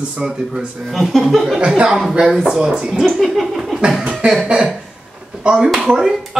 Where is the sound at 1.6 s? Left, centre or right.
Centre.